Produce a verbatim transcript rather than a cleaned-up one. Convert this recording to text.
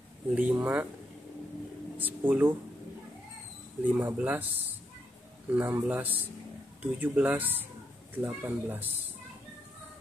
lima, sepuluh, lima belas, enam belas, tujuh belas, delapan belas.